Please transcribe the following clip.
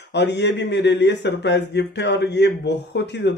और ये भी मेरे लिए सरप्राइज गिफ्ट है और ये बहुत ही ज़्यादा।